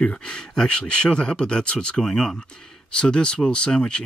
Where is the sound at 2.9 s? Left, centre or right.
Centre.